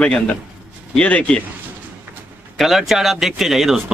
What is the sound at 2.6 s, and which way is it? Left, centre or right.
A man's voice, centre.